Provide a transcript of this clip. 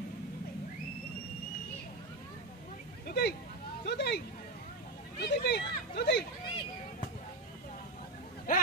Shooting! Shooting! Shooting, Pi! Shooting!